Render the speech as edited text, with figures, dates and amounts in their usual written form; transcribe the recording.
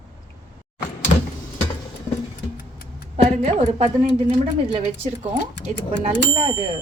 பாருங்கள், ஒரு 15 நிமிடம் இதில் வச்சுருக்கோம். இது இப்போ நல்லா அது